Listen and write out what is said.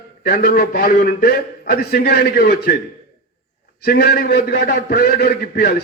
టెండర్లో పాల్గొని ఉంటే అది సింగరేణికే వచ్చేది. సింగరేణికి పోద్ది కాబట్టి అది ప్రైవేట్ వాడికి ఇప్పియాలి.